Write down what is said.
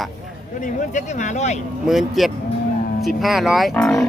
ตัวนี้17,500 17,500